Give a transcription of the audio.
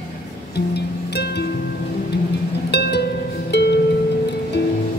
(no speech)